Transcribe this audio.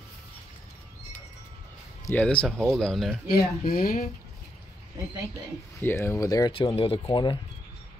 Yeah, there's a hole down there. Yeah. They think they. Yeah, and over there too, on the other corner.